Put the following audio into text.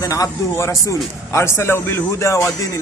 عبده ورسوله أرسله بالهدى ودين.